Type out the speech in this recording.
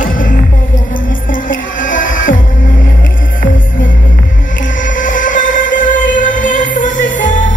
Надоела мне страда, все равно не будет свой смерть. Мама говорила мне, слушайся.